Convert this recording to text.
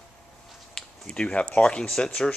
You do have parking sensors.